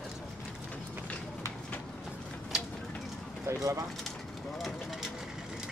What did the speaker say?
Saya dua, Bang.